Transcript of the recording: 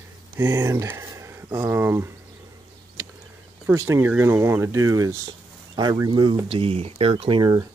And first thing you're going to want to do is, I removed the air cleaner.